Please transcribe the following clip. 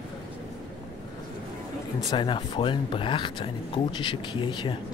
In seiner vollen Pracht eine gotische Kirche.